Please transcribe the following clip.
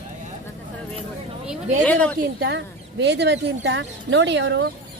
ವೇದವತಿ ಅಂತ ನೋಡಿ ಅವರು.